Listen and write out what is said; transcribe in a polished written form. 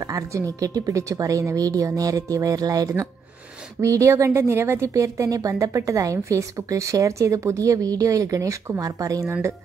അർജുനെ കെട്ടിപ്പിടിച്ചു പറയുന്ന വീഡിയോ നേരത്തെ വൈറലായിരുന്നു. വീഡിയോ കണ്ട് നിരവധി പേർ തന്നെ ബന്ധപ്പെട്ടതായും ഫേസ്ബുക്കിൽ ഷെയർ ചെയ്ത പുതിയ വീഡിയോയിൽ ഗണേഷ് കുമാർ പറയുന്നുണ്ട്.